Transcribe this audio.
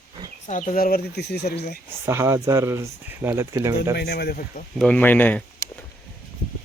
7000 वरती तिसरी सर्व्हिस आहे. 6000 झालेत किलोमीटर. 2 महिन्यामध्ये फक्त. 2 महिने.